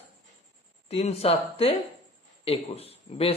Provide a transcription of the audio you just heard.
3 7 21। বেশ।